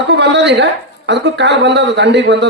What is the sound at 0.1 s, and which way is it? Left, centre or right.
Speech, right.